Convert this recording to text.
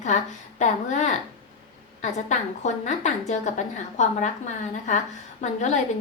คะ แต่เมื่อ อาจจะต่างคนนะต่างเจอกับปัญหาความรักมานะคะ มันก็เลยเป็น